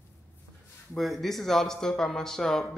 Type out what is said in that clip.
But this is all the stuff out my shop.